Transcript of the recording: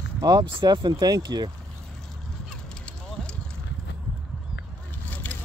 Oh, Stefan, thank you.